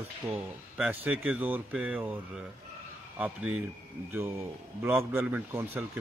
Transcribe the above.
उसको पैसे के ज़ोर पे और अपनी जो block development council के।